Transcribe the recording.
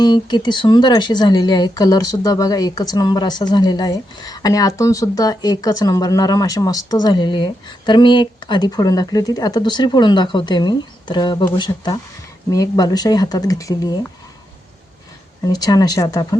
किती सुंदर अशी झालेली आहे. कलरसुद्धा बघा एकच नंबर असा झालेला आहे आणि आतूनसुद्धा एकच नंबर नरम अशी मस्त झालेली आहे. तर मी एक आधी फोडून दाखवली होती, आता दुसरी फोडून दाखवते मी. तर बघू शकता मी एक बालुशाही हातात घेतलेली आहे आणि छान अशी आता आपण.